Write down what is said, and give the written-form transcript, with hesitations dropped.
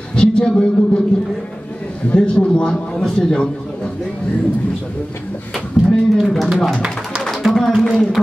शिक्षा भएको व्यक्ति देशको मुहान अवश्य ल्याउँछ। धेरै धेरै धन्यवाद। तपाईँहरूले।